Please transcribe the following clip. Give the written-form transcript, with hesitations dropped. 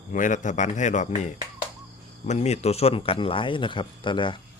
หวยรัฐบาลไทยรอบนี้ มันมีตัวส้นกันหลายนะครับ แต่ละ